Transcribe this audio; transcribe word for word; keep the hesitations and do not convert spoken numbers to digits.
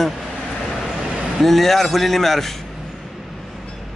للي يعرف وللي ما يعرفش.